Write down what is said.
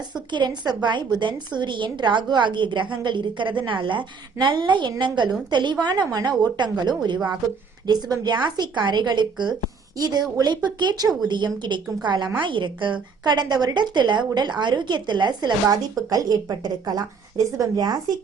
சுக்கிரன், செவ்வாய், புதன், சூரியன், ராகு ஆகிய கிரகங்கள் இருக்கிறதுனால நல்ல எண்ணங்களும் தெளிவான மன ஓட்டங்களும் உருவாகும். ரிஷபம் ராசிக்காரர்களுக்கு இது உழைப்புக்கேற்ற ஊதியம் கிடைக்கும் காலமா இருக்கு. கடந்த வருடத்துல உடல் ஆரோக்கியத்துல சில பாதிப்புகள் ஏற்பட்டிருக்கலாம். ரிஷபம் ராசி.